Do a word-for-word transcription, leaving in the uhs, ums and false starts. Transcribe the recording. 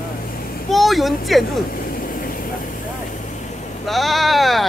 拨云见日，来。